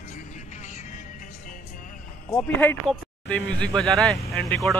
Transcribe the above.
Copyright copy. तो ये music बजा रहा है एंड रिकॉर्ड।